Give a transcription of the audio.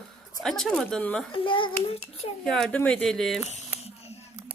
Açamadın mı? Yardım edelim.